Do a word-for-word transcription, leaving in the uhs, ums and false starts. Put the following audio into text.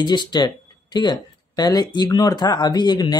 Registered, ठीक है। पहले इग्नोर था, अभी एक नया।